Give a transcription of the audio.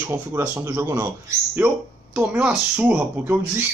Configuração do jogo não. Eu tomei uma surra porque eu